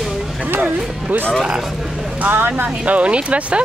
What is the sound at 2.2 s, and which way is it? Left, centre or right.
Speech, right.